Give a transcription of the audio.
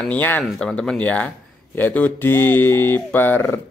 Pertanian, teman-teman ya, yaitu di